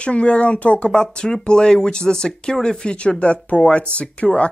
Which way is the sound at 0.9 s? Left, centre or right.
Centre.